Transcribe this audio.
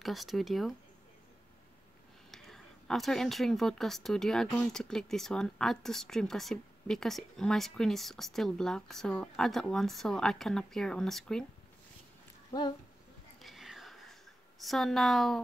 Studio. After entering Broadcast Studio, I'm going to click this one, add to stream, because my screen is still black, so add that one so I can appear on the screen. Hello. So now